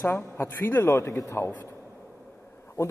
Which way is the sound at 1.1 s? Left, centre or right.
Left.